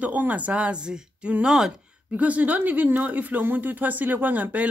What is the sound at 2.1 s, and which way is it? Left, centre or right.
Speech, right.